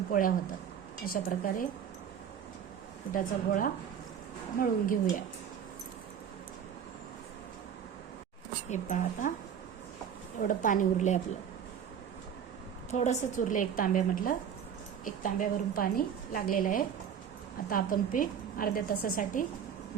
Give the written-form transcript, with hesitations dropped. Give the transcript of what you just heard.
पोळ्या होतात. अशा प्रकारे पिठाचा गोळा मळून घेऊया. हे पहा, आता एवढं पाणी उरले आपलं, थोडंसंच उरलं. एक तांब्यामधलं, एक तांब्यावरून पाणी लागलेलं आहे. आता आपण पीठ अर्ध्या तासासाठी.